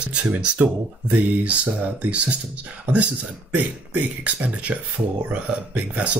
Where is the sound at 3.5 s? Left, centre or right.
Right.